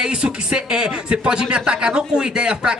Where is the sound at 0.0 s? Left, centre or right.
Right.